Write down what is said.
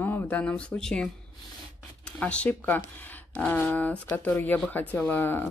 Но в данном случае ошибка, с которой я бы хотела